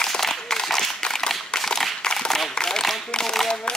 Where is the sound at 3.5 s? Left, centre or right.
Left.